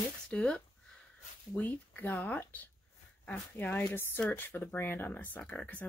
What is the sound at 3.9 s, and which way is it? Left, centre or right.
Speech, left.